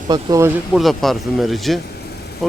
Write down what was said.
Baklavacı, burada parfümerici.